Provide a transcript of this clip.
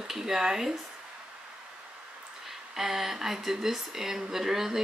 Look, you guys. And I did this in literally